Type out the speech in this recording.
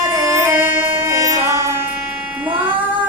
रे सा. म.